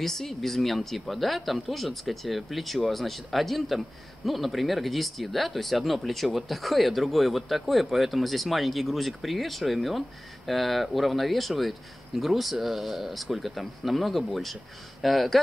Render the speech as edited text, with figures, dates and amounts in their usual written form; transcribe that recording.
Весы безмен типа, да, там тоже, так сказать, плечо, значит, один там, ну, например, к 10, да, то есть одно плечо вот такое, другое вот такое, поэтому здесь маленький грузик привешиваем, и он уравновешивает груз, сколько там, намного больше. Как